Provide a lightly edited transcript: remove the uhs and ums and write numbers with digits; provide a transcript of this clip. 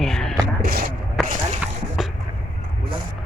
Ayan.